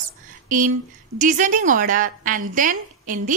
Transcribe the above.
In descending order and then in the